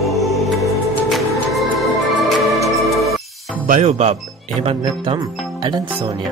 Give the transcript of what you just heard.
බයෝබාබ් එහෙමත් නැත්නම් ඇඩන්සෝනියා.